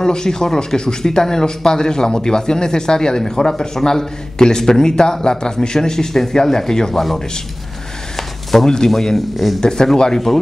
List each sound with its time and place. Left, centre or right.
0.0 s speech: centre
8.5 s speech: centre
9.6 s speech: centre